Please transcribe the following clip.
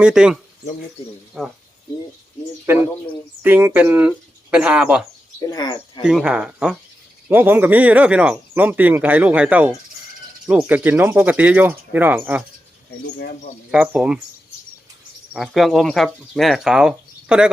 มีติง นมมีติ่ง อ่ะ มี เป็น นมหนึ่ง ติงเป็นหาบ่ เป็นหา ติงหาเอ้า งัวผมก็มีอยู่เด้อพี่น้องนมติงก็ให้ลูกให้เต้า ลูกก็กินนมปกติอยู่พี่น้องอ่ะ ให้ลูกงามพร้อม ครับผมอ่ะเครื่องอมครับ แม่ขาวเท่าใด